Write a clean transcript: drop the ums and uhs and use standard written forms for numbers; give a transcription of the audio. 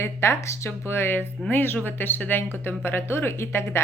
Так, щоб знижувати швиденько температуру і так далі.